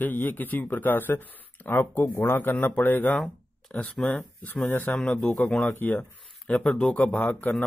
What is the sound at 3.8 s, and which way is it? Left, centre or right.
Speech, centre.